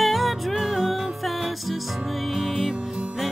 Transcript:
Bedroom fast asleep.